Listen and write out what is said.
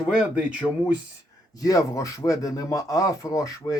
Шведи чомусь єврошведи, нема афрошведів.